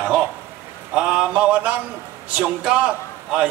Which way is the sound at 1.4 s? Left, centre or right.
Centre.